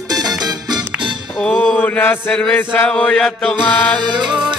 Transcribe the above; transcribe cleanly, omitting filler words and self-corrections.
Una cerveza voy a tomar.